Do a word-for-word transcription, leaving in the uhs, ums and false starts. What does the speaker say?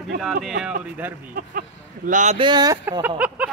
भी लादे हैं और इधर भी लादे हैं।